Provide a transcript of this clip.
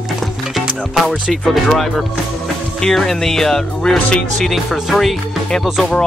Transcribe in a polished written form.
Power seat for the driver. Here in the rear seat, seating for three, handles overall.